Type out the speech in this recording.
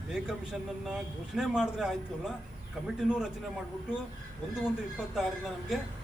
Pay ಕಮಿಷನನ್ನು ಘೋಷಣೆ ಮಾಡಿದ್ರೆ ಆಯಿತು ಅಲ್ಲ, ಕಮಿಟಿನೂ ರಚನೆ ಮಾಡಿಬಿಟ್ಟು 1/1/26ರಿಂದ ನಮಗೆ.